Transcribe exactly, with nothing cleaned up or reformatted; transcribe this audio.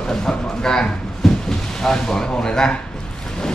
Cẩn thận gọn gàng. Đây, bỏ cái hộp này ra.